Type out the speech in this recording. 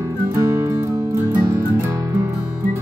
(no speech)